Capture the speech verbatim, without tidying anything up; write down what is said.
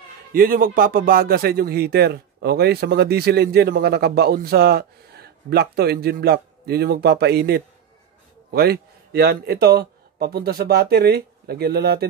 Yun yung magpapabaga sa inyong heater. Okay? Sa mga diesel engine, mga nakabaon sa block to, engine block. Yun yung magpapainit. Okay? Yan. Ito, papunta sa battery. Lagyan lang natin.